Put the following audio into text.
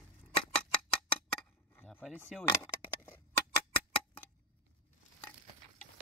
Já apareceu aí, ó.